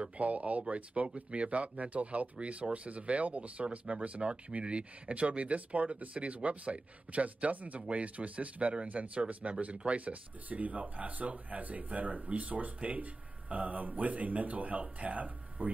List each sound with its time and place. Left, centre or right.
0.2 s speech: right